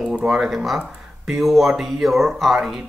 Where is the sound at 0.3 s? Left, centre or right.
Centre.